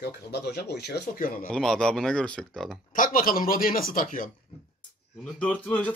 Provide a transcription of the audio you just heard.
Yok olmaz hocam, o içine sokuyorsun onu. Oğlum adabına göre söktü adam. Tak bakalım Rodi'yi nasıl takıyorsun? Bunu 4 yıl önce.